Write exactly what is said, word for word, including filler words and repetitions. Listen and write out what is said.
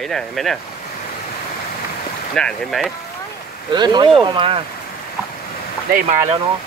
น่ะเห็นไหมน่ะ น่ะเห็นไหม เออน้อยก็เอามา ได้มาแล้วเนาะ